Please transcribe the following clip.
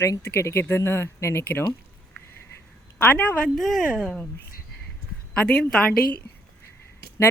Strength கிடைக்கிதுன்னு நினைக்கிறோம். ஆனால் வந்து அதையும் தாண்டி.